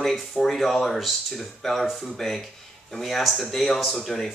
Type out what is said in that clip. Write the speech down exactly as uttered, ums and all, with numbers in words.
Donate forty dollars to the Ballard Food Bank, and we ask that they also donate.